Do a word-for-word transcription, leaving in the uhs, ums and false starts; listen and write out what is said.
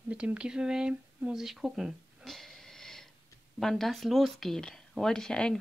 Mit dem Giveaway muss ich gucken, wann das losgeht. Wollte ich ja eigentlich.